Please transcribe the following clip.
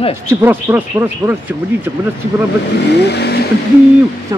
Chi bros, bros, bros, bros, chikbli, chikbli, chibra, chibu, chibli.